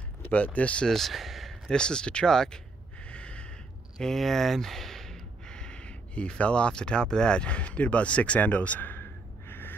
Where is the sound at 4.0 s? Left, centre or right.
Centre.